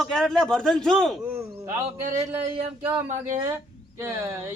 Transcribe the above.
Care એટલે ભરધન છું. કાળો કેર એટલે ઈ એમ કેવા માંગે છે કે.